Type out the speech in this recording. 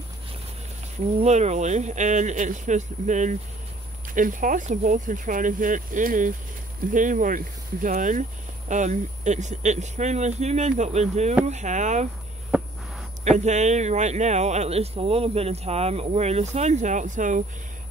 Literally, and it's just been impossible to try to get any bee work done. It's extremely humid, but we do have a day right now, at least a little bit of time, where the sun's out, so